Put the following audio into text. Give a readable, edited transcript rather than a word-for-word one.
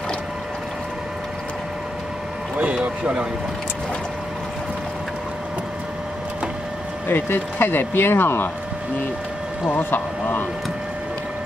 我也要漂亮一把。哎，这太在边上了，你不好扫啊。